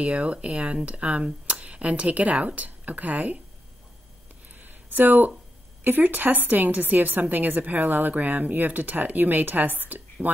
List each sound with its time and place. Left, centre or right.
0.0 s speech: right
4.6 s a sound: right
5.9 s a woman's voice: right